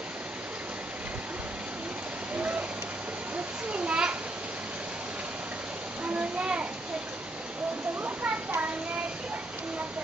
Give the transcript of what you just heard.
美味しいね。あのね、結構重かったね。